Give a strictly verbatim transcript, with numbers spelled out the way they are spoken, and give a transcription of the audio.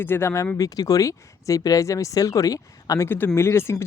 যে দামে আমি বিক্রি করি, যেই প্রাইসে আমি সেল করি, আমি কিন্তু মিলি রেসিং।